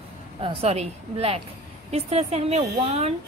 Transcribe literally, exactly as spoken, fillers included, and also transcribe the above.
Sorry black. इस तरह से हमें वन।